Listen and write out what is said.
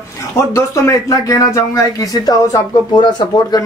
और दोस्तों मैं इतना कहना चाहूंगा कि इशिता हाउस आपको पूरा सपोर्ट करने।